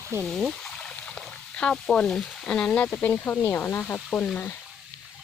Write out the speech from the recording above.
เห็น ข้าวปน อันนั้นน่าจะเป็นข้าวเหนียวนะคะปนมา